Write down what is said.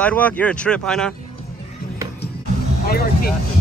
Sidewalk, you're a trip, Haina. ART.